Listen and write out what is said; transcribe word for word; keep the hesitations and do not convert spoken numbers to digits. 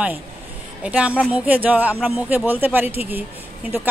এটা আমরা মুখে আমরা মুখে বলতে পারি ঠিকই, কিন্তু।